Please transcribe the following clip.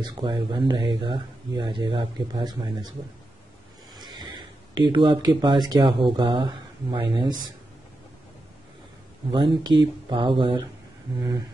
Square 1 रहेगा, ये आ जाएगा आपके पास -1। T2 आपके पास क्या होगा, -1 की पावर।